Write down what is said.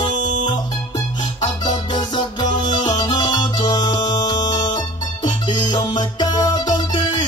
Hasta que se acabe la noche. Y yo me quedo contigo.